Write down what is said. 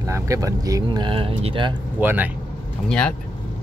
Làm cái bệnh viện gì đó quên này, không nhớ.